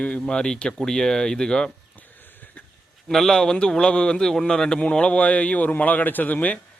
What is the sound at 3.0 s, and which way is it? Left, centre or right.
A man's voice, centre.